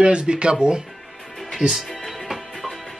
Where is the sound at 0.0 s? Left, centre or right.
Right.